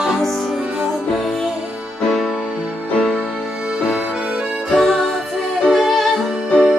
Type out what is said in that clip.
すのに風。